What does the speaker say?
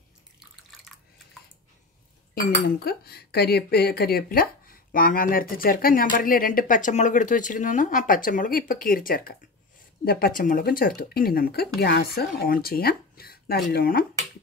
ഇനി നമുക്ക് കരിവേപ്പില വാങ്ങാൻ നേരത്തെ ചേർക്കാം. ഞാൻ പറഞ്ഞില്ലേ 2 പച്ചമുളക് എടുത്ത് വെച്ചിരുന്നു എന്ന്. ആ പച്ചമുളക് ഇപ്പോൾ കീറി ചേർക്കാം. ഇത് പച്ചമുളകും ചേർത്തു. ഇനി നമുക്ക് ഗ്യാസ് ഓൺ ചെയ്യാം. നല്ലോണം.